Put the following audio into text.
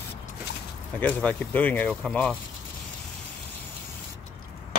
I guess if I keep doing it, it'll come off.